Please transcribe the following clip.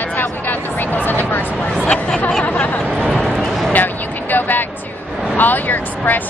That's how we got the wrinkles in the first place. No, you can go back to all your expressions.